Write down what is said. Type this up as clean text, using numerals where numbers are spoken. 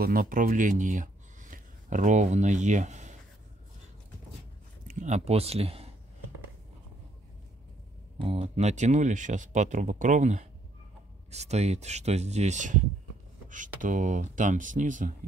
Направление ровное. А после вот, натянули, сейчас патрубок ровно стоит, что здесь, что там снизу.